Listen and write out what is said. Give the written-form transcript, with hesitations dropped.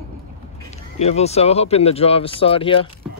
Beautiful. So I'll hop in the driver's side here.